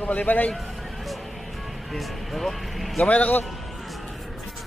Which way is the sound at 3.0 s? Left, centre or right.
Left.